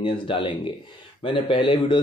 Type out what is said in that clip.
Engine डालेंगे। मैंने पहले वीडियो।